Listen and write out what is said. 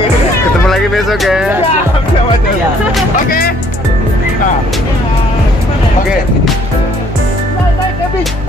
Ketemu lagi besok ya. Oke. Oke.